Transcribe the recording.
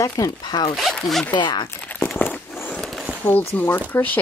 Second pouch in back holds more crochet.